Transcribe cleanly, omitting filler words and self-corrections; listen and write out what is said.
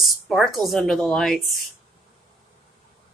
Sparkles under the lights.